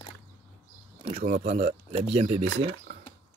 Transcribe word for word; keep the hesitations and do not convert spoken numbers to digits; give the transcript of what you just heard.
Du coup, on va prendre la bille en P V C.